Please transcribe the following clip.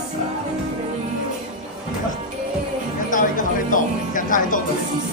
看大卫哥还会动，你看他还动。